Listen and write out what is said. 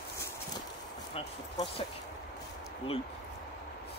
And pass the prusik loop.